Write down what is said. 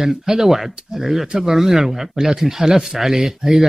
هذا وعد، هذا يعتبر من الوعد، ولكن حلفت عليه، فإذا.